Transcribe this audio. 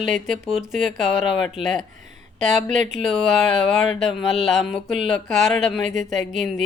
అయితే పూర్తిగా కవర్ అవ్వట్లే. ట్యాబ్లెట్లు వాడడం వల్ల ముక్కుల్లో కారడం అయితే తగ్గింది.